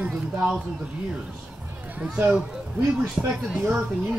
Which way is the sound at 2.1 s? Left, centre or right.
Centre.